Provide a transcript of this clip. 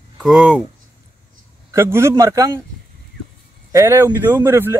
Kow. Ka gudub markan eelew Midoobe Mirifle.